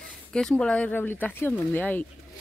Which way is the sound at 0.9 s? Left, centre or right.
Left.